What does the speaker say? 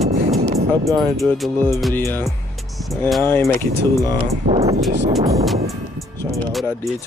Hope y'all enjoyed the little video. I ain't make it too long. Just showing y'all what I did.